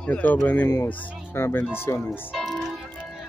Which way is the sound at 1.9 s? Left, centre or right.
Left.